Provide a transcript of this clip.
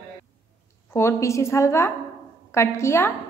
4 pieces हलवा cut किया।